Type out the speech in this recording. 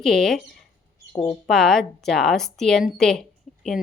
ಕೋಪ ಜಾಸ್ತಿಯಂತೆ.